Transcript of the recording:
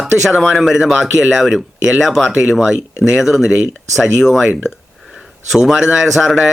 10% വരുന്ന ബാക്കി എല്ലാവരും എല്ലാ പാർട്ടിയിലുമായി നേതൃനിരയിൽ സജീവമായുണ്ട്. സുകുമാരൻ നായർ സാറുടെ